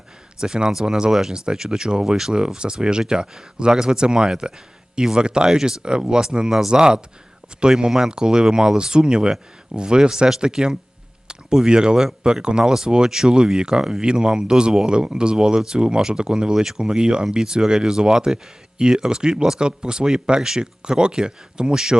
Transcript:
Це фінансова незалежність, те, до чого ви йшли все своє життя. Зараз ви це маєте. І вертаючись, власне, назад, в той момент, коли ви мали сумніви, ви все ж таки повірили, переконали свого чоловіка, він вам дозволив цю вашу таку невеличку мрію, амбіцію реалізувати. І розкажіть, будь ласка, от про свої перші кроки, тому що